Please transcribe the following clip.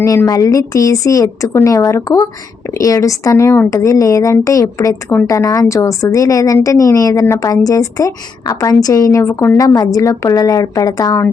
నేను మళ్ళీ తీసి ఎత్తుకునే వరకు ఏడుస్తూనే ఉంటుంది. లేదంటే ఎప్పుడు ఎత్తుకుంటానా అని చూస్తుంది. లేదంటే నేను ఏదన్నా పని చేస్తే ఆ పని చేయనివ్వకుండా మధ్యలో పుల్లలు పెడతా ఉంటుంది.